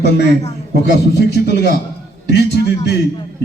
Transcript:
ఒక సుశిక్షితులుగా తీర్చిదిద్ది.